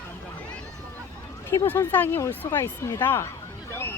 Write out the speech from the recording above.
피부 손상이 올 수가 있습니다.